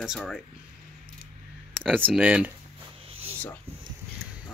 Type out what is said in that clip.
That's alright. That's an end. So.